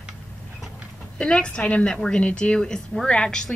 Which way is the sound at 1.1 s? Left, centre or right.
Centre.